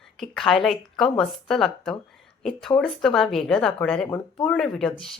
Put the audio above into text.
की खायला इतकं मस्त लागतं. हे थोडंसं तुम्हाला वेगळं दाखवणार आहे, म्हणून पूर्ण व्हिडिओ.